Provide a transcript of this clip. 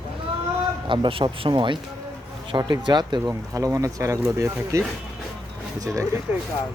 আমরা সব সময় সঠিক জাত এবং ভালো মানের চারাগুলো দিয়ে থাকি। এই যে দেখেন।